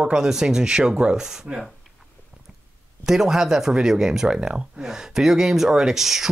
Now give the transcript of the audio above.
Work on those things and show growth. Yeah. They don't have that for video games right now. Yeah. Video games are at